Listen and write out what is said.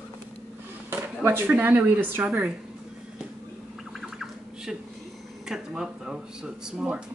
Watch Fernando eat a strawberry. Should cut them up though, so it's smaller.